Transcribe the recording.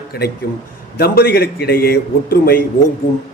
கிடைக்கும். தம்பதிகளுக்கிடையே ஒற்றுமை ஓங்கும்.